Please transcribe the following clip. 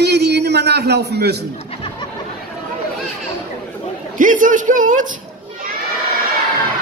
Die, die Ihnen immer nachlaufen müssen. Geht's euch gut?